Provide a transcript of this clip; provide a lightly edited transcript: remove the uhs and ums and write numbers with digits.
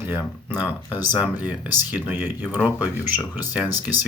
На землі Східної Європи, ввівши в християнський світ.